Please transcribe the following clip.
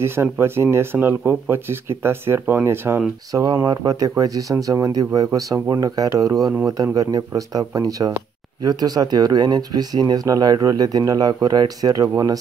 पछि नेसनलको 25 किता सेयर पाउनेछन्। सभा मार्फत एक्वाइजिसन सम्बन्धी भएको सम्पूर्ण कार्यहरू अनुमोदन गर्ने प्रस्ताव पनि छ। यो थियो साथीहरू, एनएचपीसी नेसनल हाइड्रोले दिन लागेको राइट सेयर र बोनस।